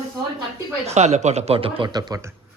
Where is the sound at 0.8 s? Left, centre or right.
Right.